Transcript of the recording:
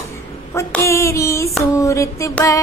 ओ तेरी सूरत।